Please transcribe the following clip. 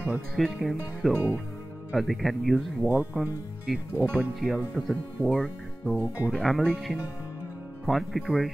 For Switch games, so they can use Vulkan if OpenGL doesn't work. So go to emulation, configuration.